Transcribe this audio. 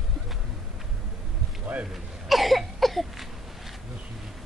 Ouais, mais.